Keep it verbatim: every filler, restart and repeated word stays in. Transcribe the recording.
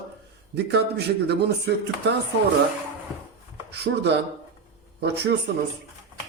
Dikkatli bir şekilde bunu söktükten sonra şuradan açıyorsunuz.